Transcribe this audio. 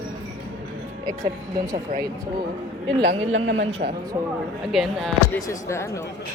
Except dun sa fried. So, yun lang naman siya. So, again, this is the ano,